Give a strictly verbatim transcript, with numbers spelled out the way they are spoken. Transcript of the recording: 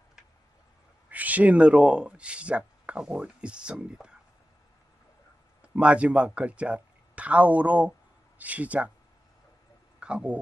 쉰으로 시작하고 있습니다. 마지막 글자 타우로 시작하고.